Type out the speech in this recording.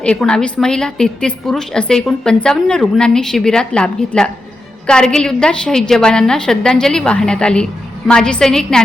19 महिला, 33 पुरुष असे एकूण 55 रुग्णांनी शिबिरात लाभ घेतला. कारगिल युद्धात शहीद जवानांना श्रद्धांजली वाहण्यात आली. माजी सैनिक.